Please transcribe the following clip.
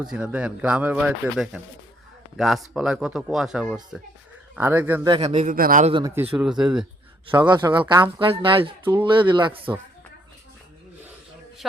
বুঝি না। দেখেন গ্রামের বাড়িতে দেখেন গাছপালায় কত কুয়াশা পড়ছে। আরেকজন দেখেন, এই যে দেখেন আরেকজন কি শুরু করছে, এই যে সকাল সকাল কাম কাজ নাই, চুলে দি লাগছো।